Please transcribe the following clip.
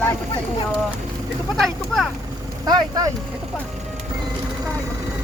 Salamat sa inyo. Ito pa, tay, ito pa. Tay, tay, ito pa. Tay.